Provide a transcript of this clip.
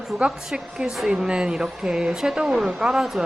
부각시킬 수 있는 이렇게 섀도우를 깔아줘야.